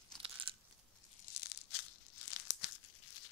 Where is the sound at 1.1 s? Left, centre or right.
Left.